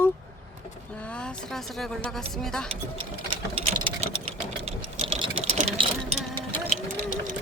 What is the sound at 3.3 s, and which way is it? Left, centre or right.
Sewing machine, right.